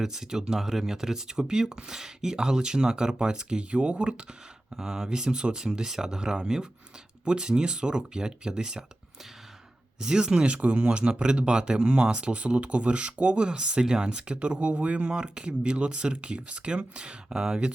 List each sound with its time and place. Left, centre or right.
0.0 s speech: centre
4.7 s speech: centre
10.0 s speech: centre
10.4 s speech: right